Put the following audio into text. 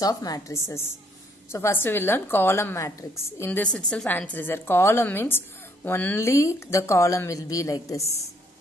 Of matrices. So first we will learn column matrix. In this itself answer is there. Column means only the column will be like this.